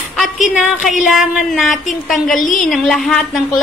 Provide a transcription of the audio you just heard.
At kinakailangan nating tanggalin ang lahat ng